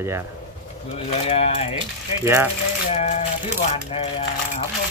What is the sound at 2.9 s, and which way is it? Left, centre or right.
Speech, centre.